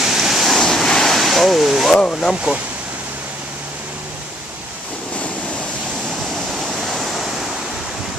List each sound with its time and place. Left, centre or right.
0.0 s waves: centre
2.5 s speech: right
6.7 s waves: centre